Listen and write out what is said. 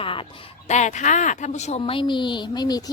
าท แต่ถ้าท่านผู้ชมไม่มีที่